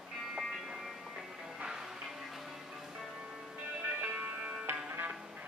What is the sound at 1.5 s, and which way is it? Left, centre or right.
Music, centre.